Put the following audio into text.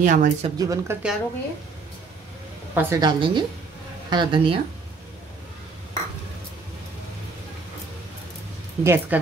ये हमारी सब्जी बनकर तैयार हो गई है। ऊपर से डाल देंगे हरा धनिया। गैस कर।